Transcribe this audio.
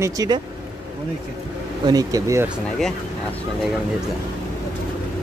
Necha edi? 12. 12 buyursin aka. Yaxshi kunlarga miningizlar.